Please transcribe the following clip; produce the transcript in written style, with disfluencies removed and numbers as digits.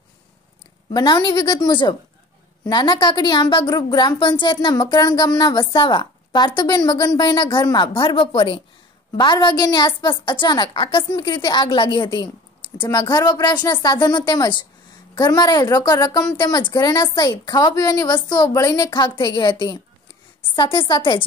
બનાવની વિગત મુજબ, નાના કાકડી આંબા ગ્રુપ ગ્રામ પંચાયતના મકરાણ ગામના વસાવા પાર્થુબેન મગનભાઈના ઘરમાં ભર બપોરે 12 વાગ્યાની આસપાસ અચાનક આકસ્મિક રીતે આગ લાગી હતી, જેમાં ઘર વપરાશના સાધનો તેમજ ઘરમાં રહેલ રોકડ રકમ તેમજ ઘરેણા સહિત ખાવા પીવાની વસ્તુઓ બળીને ખાખ થઈ ગઈ હતી. સાથે સાથે જ